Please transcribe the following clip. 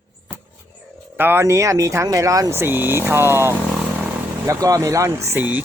ตอนนี้มีทั้งเมลอนสีทอง แล้วก็เมลอนสี